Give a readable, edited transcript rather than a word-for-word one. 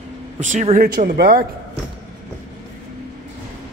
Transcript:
Receiver hitch on the back.